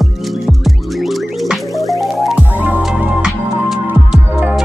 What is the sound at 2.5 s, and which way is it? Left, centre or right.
Music, right.